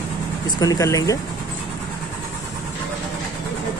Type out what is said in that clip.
इसको निकाल लेंगे।